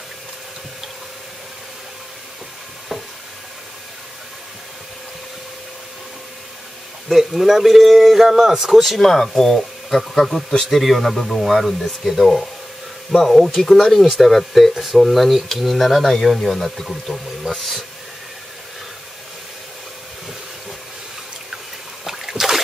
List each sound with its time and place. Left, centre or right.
7.1 s speech: centre
8.3 s speech: centre
9.0 s speech: centre
13.1 s speech: centre
22.0 s splash: centre